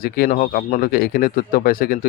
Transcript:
যি কি নহওক, আপোনালোকে এইখিনি তথ্য পাইছে, কিন্তু।